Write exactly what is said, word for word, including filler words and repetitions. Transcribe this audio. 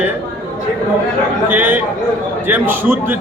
કે જેમ શુદ્ધ.